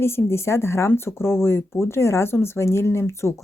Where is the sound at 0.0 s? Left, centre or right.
Left.